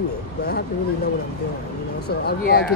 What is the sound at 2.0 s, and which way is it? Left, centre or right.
Speech, left.